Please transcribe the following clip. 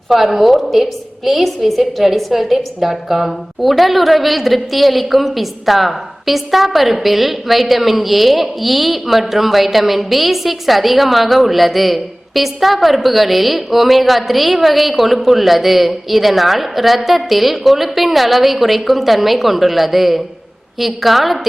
For more tips, please visit traditionaltips.com. உடலுறவில் திருப்தியளிக்கும் பிஸ்தா. பிஸ்தா பருப்பில் vitamin A, இ மற்றும் vitamin B6 அதிகமாக உள்ளது. பிஸ்தா பருப்புகளில் ஒமேகா 3 வகை கொழுப்புள்ளது. இதனால் இரத்தத்தில் கொழுப்பின் அளவை குறைக்கும் தன்மை கொண்டுள்ளது. இக்காலத்தில்.